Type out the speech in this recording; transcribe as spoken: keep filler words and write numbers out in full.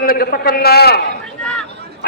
జత కన్నా.